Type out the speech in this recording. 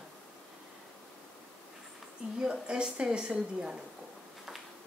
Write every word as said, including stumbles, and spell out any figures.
Yo, este es el diálogo.